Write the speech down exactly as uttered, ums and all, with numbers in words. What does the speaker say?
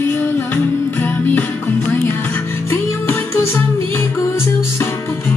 Violão pra me acompanhar. Tenho muitos amigos, eu sou popular.